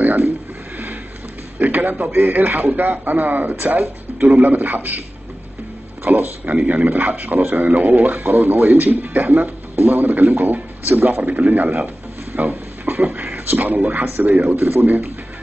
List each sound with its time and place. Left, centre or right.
0.0 s a sound: right
1.6 s speech: right
6.0 s speech: right